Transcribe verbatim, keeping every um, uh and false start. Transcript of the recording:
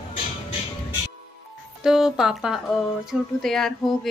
तो पापा और छोटू तैयार हो गए।